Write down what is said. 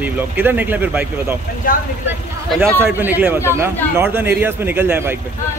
Vlog. किधर निकले फिर बाइक पे बताओ? पंजाब साइड पे निकले मतलब ना, नॉर्दर्न एरियाज पे निकल जाए बाइक पे।